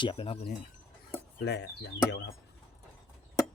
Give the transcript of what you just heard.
ฉียบเลยนะครับตัวนี้ แร่อย่างเดียวนะครับ